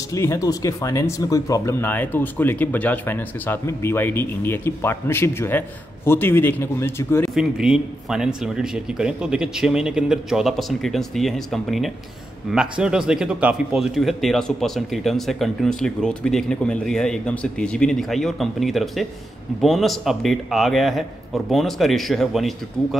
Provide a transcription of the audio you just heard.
है तो उसके फाइनेंस में कोई प्रॉब्लम ना आए, तो उसको लेके बजाज फाइनेंस के साथ में BYD India की पार्टनरशिप जो है होती हुई देखने को मिल चुकी है। Fin green finance limited share की करें तो देखिए 6 महीने के अंदर 14% के रिटर्न्स दिए हैं इस कंपनी ने। मैक्सिमम रिटर्न्स देखें तो काफ़ी पॉजिटिव है, 1300% के रिटर्न्स है। कंटिन्यूसली ग्रोथ भी देखने को मिल रही है, एकदम से तेजी भी नहीं दिखाई है और कंपनी की तरफ से बोनस अपडेट आ गया है और बोनस का रेशियो है 1:2 का।